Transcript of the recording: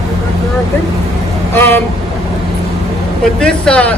Back there, I think. But this